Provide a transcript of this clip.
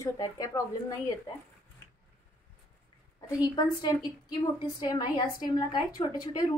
होत आहेत, काय प्रॉब्लेम नाही येत आहे. आता ही पण स्टेम इतकी मोठी स्टेम आहे, या स्टेमला काय छोटे छोटे रूट.